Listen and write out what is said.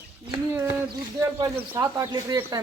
हिने दूध द्यायला पाहिजे 7-8 लिटर एक टाइम.